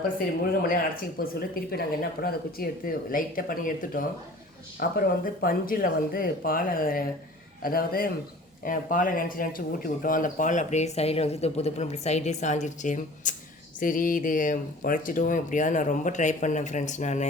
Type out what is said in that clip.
அப்புறம் சரி முழுங்க முடியாது அடைச்சிக்க போக சொல்லி திருப்பி நாங்கள் என்ன பண்ணோம், அதை குச்சி எடுத்து லைட்டாக பண்ணி எடுத்துட்டோம். அப்புறம் வந்து பஞ்சில் வந்து பாலை, அதாவது பாலை நினச்சி நினச்சி ஊட்டி விட்டோம். அந்த பால் அப்படியே சைடில் வந்து துப்பு துப்புன்னு அப்படி சைடே சாஞ்சிருச்சு. சரி இது பொழைச்சிடும் எப்படியாவது நான் ரொம்ப ட்ரை பண்ணேன் ஃப்ரெண்ட்ஸ். நான்.